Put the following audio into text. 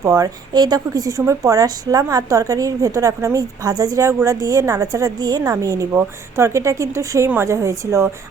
পর। এই দেখো কিছু সময় পর আসলাম, আর তরকারির ভেতর এখন আমি ভাজা জিরা গুঁড়া দিয়ে নাড়াচাড়া দিয়ে নামিয়ে নিব। তরকারিটা কিন্তু সেই মজা হয়েছিল।